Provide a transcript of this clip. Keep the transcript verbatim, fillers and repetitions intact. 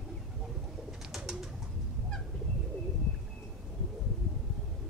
(no speech)